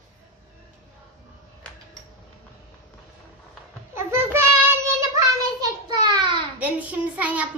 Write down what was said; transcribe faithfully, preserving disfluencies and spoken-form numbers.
Yaşasın, yeni pembe çıktı. Deniz, şimdi sen yap.